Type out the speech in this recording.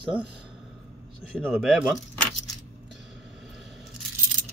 Stuff. It's actually not a bad one.